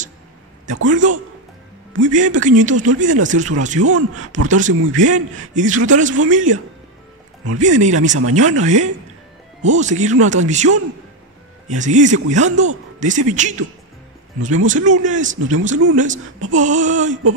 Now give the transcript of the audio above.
¿De acuerdo? Muy bien, pequeñitos, no olviden hacer su oración, portarse muy bien y disfrutar a su familia. No olviden ir a misa mañana, ¿eh? O seguir una transmisión y a seguirse cuidando de ese bichito. Nos vemos el lunes, nos vemos el lunes. Bye bye, bye bye.